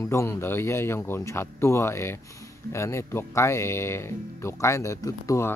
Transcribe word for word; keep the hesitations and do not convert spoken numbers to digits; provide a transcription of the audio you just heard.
Đông đỡ ya dùng còn chả tua ấy nè tua cái tua cái đỡ tua.